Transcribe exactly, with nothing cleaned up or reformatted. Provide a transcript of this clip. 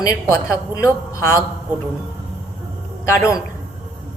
মনের কথাগুলো ভাগ করুন, কারণ।